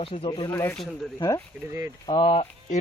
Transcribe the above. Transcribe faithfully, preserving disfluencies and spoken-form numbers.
পাশে যতগুলো আছে, হ্যাঁ, রেড। আহ,